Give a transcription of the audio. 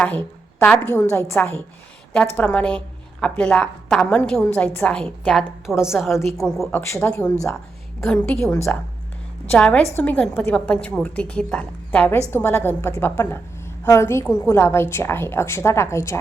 आहे, ताट घेऊन जायचं आहे. त्याचप्रमाणे आपल्याला तामण घेऊन जायचं आहे. त्यात थोडंसं हळदी कुंकू अक्षदा घेऊन जा, घंटी घेऊन जा. ज्यावेळेस तुम्ही गणपती बाप्पांची मूर्ती घेताल त्यावेळेस तुम्हाला गणपती बाप्पांना हळदी कुंकू लावायचे आहे, अक्षदा टाकायच्या.